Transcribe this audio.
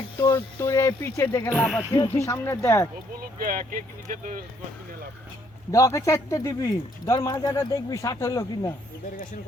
তোর এই পিছে দেখে লাভ আছে, তুই সামনে দেখ। ওকে চারটে দিবি, ধর মাজাটা দেখবি 60 হলো কিনা।